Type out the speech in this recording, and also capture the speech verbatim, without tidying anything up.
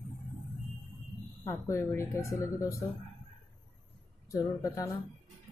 आपको ये वीडियो कैसी लगी दोस्तों, ज़रूर बताना।